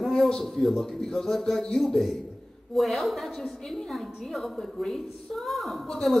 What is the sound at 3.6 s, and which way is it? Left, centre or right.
A woman's voice, centre.